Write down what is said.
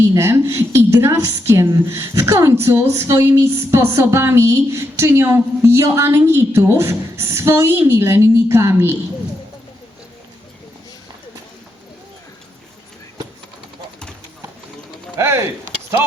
Winem i drawskiem. W końcu swoimi sposobami czynią Joannitów swoimi lennikami. Hej! Stop!